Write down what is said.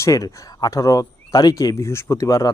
মাসের 18 তারিখে বৃহস্পতিবার।